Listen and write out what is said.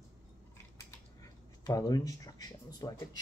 Follow instructions like a